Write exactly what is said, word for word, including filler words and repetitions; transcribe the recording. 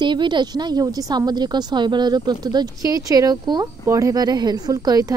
Seaweed ଅଛି ନା, ଇଏ ହେଉଛି ସାମୁଦ୍ରିକ ଶୈବାଳରୁ ପ୍ରସ୍ତୁତ। ସେ ଚେରକୁ ବଢ଼େଇବାରେ ହେଲ୍ପଫୁଲ୍ କରିଥାଏ।